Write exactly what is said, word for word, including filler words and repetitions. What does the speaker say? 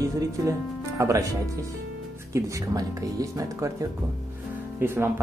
Зрители, обращайтесь. Скидочка маленькая есть на эту квартирку. Если вам